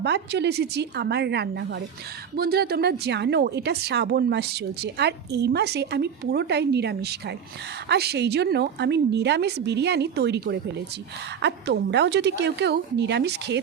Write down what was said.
আবার চলে এসেছি আমার রান্নাঘরে। বন্ধুরা, তোমরা জানো এটা শ্রাবণ মাস চলছে, আর এই মাসে আমি পুরোটাই নিরামিষ খাই, আর সেই জন্য আমি নিরামিষ বিরিয়ানি তৈরি করে ফেলেছি। আর তোমরাও যদি কেউ কেউ নিরামিষ খেয়ে